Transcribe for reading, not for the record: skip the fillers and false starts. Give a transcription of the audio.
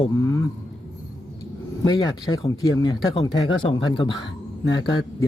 ผม ไม่อยากใช้ของเทียมไงถ้าของแท้ก็ 2,000 กว่าบาทนะก็เดี๋ยว